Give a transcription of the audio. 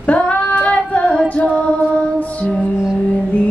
By the dawn's early.